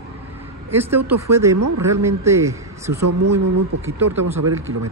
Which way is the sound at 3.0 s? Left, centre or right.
Right.